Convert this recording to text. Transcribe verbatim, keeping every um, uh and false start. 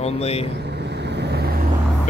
Only.